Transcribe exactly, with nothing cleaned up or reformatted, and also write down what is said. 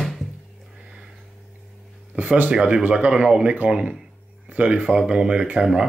The first thing I did was I got an old Nikon thirty-five millimeter camera.